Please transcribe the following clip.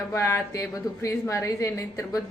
આ તે બધું ફ્રીજમાં રહી જાય, નહીંતર બધું.